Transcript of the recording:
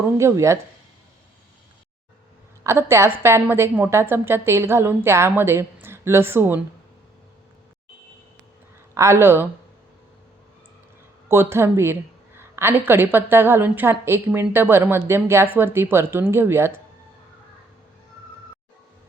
करून घेऊयात. आता त्याच पॅनमध्ये एक मोठा चमचा तेल घालून त्यामध्ये लसूण, आलं, कोथिंबीर आणि कढीपत्ता घालून छान 1 मिनिटभर मध्यम गॅसवरती परतून घेऊयात.